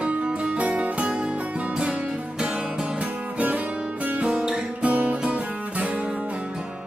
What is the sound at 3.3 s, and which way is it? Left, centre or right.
Music, right.